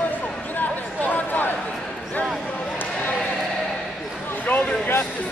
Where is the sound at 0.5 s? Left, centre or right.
Left.